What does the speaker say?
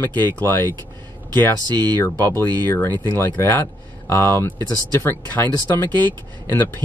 Ache like gassy or bubbly or anything like that. It's a different kind of stomach ache, and the pain.